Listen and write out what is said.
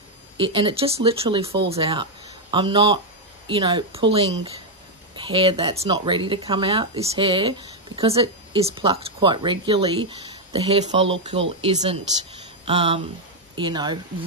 And it just literally falls out. I'm not, you know, pulling hair that's not ready to come out. This hair, because it is plucked quite regularly, the hair follicle isn't, you know,